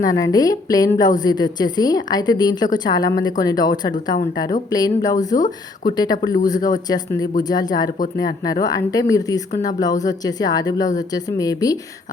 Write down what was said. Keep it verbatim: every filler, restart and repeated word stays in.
అండి plain blouse ఇది వచ్చేసి. అయితే దీంట్లో చాలామంది కొన్ని డౌట్స్ అడుగుతూ ఉంటారు. ప్లెయిన్ బ్లౌజు కుట్టేటప్పుడు లూజ్గా వచ్చేస్తుంది, భుజాలు జారిపోతున్నాయి అంటున్నారు. అంటే మీరు తీసుకున్న బ్లౌజ్ వచ్చేసి ఆది బ్లౌజ్ వచ్చేసి మేబీ.